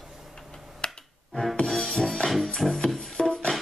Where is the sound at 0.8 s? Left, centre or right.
Left.